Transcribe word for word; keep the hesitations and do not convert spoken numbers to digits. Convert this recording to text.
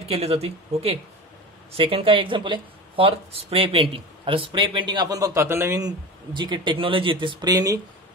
केले जाते. Okay, second काय एक्झाम्पल आहे? For spray painting. आता स्प्रे पेंटिंग आपण बघतो, आता नवीन जी काही टेक्नॉलॉजी आहे ते स्प्रेनी.